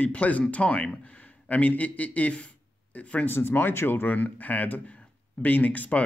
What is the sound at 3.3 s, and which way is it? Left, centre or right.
Speech, left.